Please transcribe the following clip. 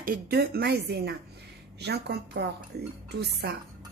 et de maïzena. J'incorpore tout ça.